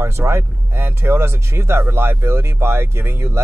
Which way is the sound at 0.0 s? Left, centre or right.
Right.